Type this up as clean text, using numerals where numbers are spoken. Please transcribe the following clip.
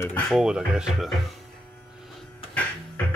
Moving forward, I guess, but.